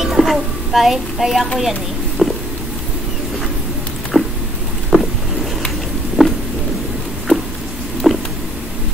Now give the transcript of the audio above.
Ako, kaya ko yan eh.